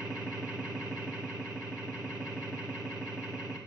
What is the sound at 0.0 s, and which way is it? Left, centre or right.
Vehicle, centre.